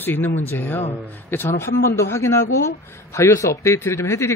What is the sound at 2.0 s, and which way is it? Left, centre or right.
A man's voice, left.